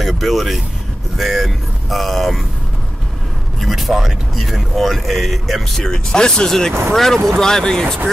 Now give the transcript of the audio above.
Ability than you would find even on a M series. This is an incredible driving experience.